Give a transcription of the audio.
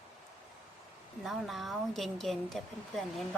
หนาวๆเย็นๆจ้ะเพื่อนๆเห็นบ่